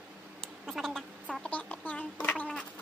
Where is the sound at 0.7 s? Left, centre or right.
Centre.